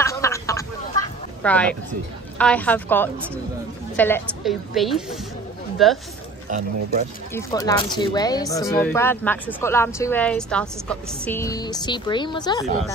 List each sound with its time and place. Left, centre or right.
0.0 s a sound: centre
1.4 s a woman's voice: centre
6.5 s speech: right
7.3 s speech: centre